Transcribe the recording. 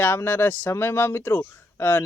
આવનારા સમયમાં મિત્રો.